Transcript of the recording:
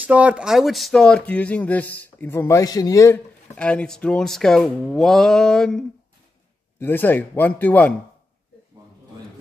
I would start using this information here, and it's drawn scale 1, did they say 1 to 1?